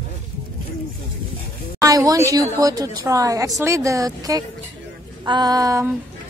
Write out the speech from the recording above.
I want you both to try. Actually, the cake.